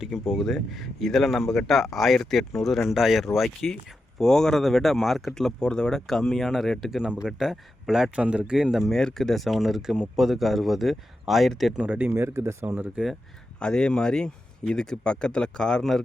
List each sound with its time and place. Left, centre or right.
0.0 s speech: centre
7.0 s speech: centre
7.3 s speech: centre
8.1 s speech: right
8.9 s speech: centre
11.9 s speech: right
12.1 s speech: right
12.6 s speech: right
13.6 s speech: centre